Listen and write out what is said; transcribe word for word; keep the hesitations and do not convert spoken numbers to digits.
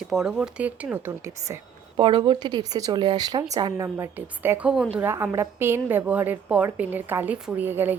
পরবর্তী একটি নতুন টিপসে। পরবর্তী টিপসে চলে আসলাম চার নাম্বার টিপস। দেখো বন্ধুরা, আমরা পেন ব্যবহারের পর পেনের কালি ফুরিয়ে গেলে।